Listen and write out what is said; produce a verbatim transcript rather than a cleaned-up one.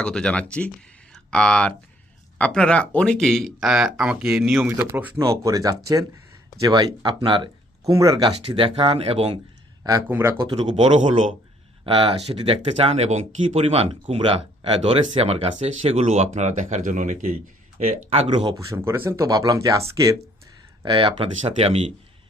স্বাগত জানাচ্ছি। আর আপনারা অনেকেই আমাকে নিয়মিত প্রশ্ন করে যাচ্ছেন যে ভাই আপনার কুমড়ার গাছটি দেখান এবং কুমড়া কতটুকু বড় হলো সেটি দেখতে চান এবং কি পরিমাণ কুমড়া ধরেছে আমার গাছে সেগুলো আপনারা দেখার জন্য অনেকেই আগ্রহ পোষণ করেছেন। তো ভাবলাম যে আজকে আপনাদের সাথে আমি